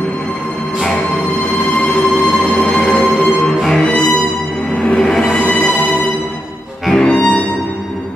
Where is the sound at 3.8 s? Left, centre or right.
Centre.